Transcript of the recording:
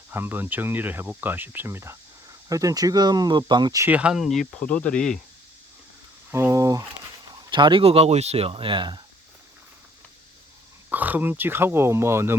한번 정리를 해볼까 싶습니다. 하여튼 지금 뭐 방치한 이 포도들이 잘 익어가고 있어요. 예. 큼직하고 뭐 너무.